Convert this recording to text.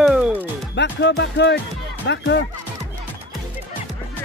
Bakho, bakho, bakho.